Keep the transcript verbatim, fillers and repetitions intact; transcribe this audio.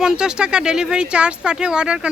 পঞ্চাশ টাকা delivery charge পাঠিয়ে অর্ডার।